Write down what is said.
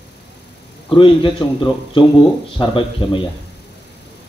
Kroi hing khe chungbu survive khe mai ya.